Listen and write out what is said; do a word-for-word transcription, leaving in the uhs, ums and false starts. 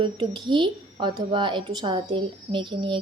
একটু ঘি অথবা একটু সাদা তেল মেখে নিয়ে।